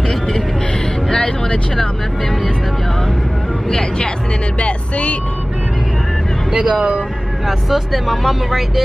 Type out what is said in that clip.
And I just want to chill out with my family and stuff, y'all. We got Jackson in the back seat. There go my sister and my mama right there.